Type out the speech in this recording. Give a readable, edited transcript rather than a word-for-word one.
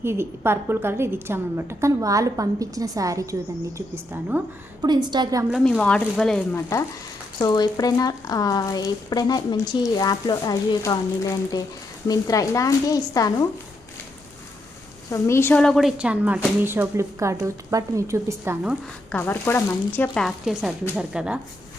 ఇది purple colour ఇది ఇచ్చామన్నమాట. కానీ వాళ్ళు పంపించిన శారీ చూడండి, చూపిస్తాను. ఇప్పుడు ఇన్స్టాగ్రామ్లో మేము ఆర్డర్ ఇవ్వలేదన్నమాట. సో ఎప్పుడైనా మంచి యాప్లో అజియో కానీ లేదంటే మింత్రా ఇలాంటివి ఇస్తాను. సో మీషోలో కూడా ఇచ్చాను అనమాట, మీషో, ఫ్లిప్కార్ట్. బట్ మీకు చూపిస్తాను. కవర్ కూడా మంచిగా ప్యాక్ చేశారు, చూసారు కదా.